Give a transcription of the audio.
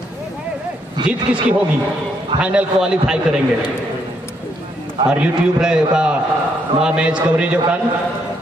जीत किसकी होगी, final qualify करेंगे। और यूट्यूब रे का नवा मैच कवरेज कान।